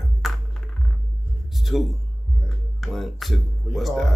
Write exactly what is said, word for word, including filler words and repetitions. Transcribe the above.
It's two. One, two. What's the